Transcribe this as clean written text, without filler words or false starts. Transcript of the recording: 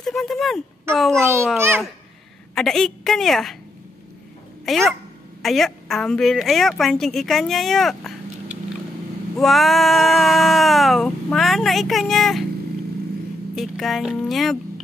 Teman-teman. Wow, wow, wow, wow. Ada ikan ya? Ayo, ayo ambil, ayo pancing ikannya yuk. Wow, mana ikannya? Ikannya.